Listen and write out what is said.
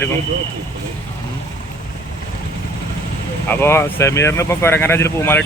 അപ്പോൾ സമീറിന് ഇപ്പോൾ കൊരങ്ങരാജിൽ പൂമാല.